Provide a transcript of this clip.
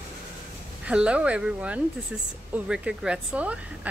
Hello everyone, this is Ulrike Gretzel.